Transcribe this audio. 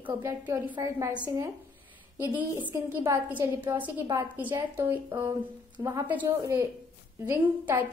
Blood purified medicine है। यदि skin की बात की जाए, लिप्रोसी की बात की जाए तो वहाँ पे जो रिंग टाइप।